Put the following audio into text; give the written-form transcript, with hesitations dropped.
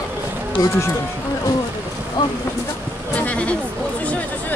조심, 조심. 감사합니다. 조심해, 조심해.